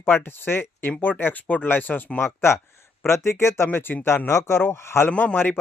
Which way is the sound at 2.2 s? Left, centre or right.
Left.